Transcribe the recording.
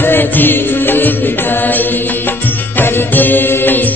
दीप बिठाई। करके।